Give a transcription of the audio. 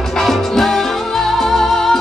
La, la.